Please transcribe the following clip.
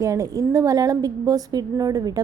ഇന്ന് Malayalam big boss വീടിനോട് വിട.